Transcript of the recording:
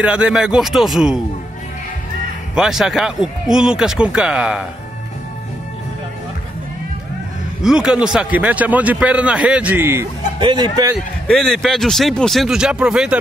Iradema é gostoso. Vai sacar o Lucas com K. Lucas no saque, mete a mão de pedra na rede. Ele pede o 100% de aproveitamento.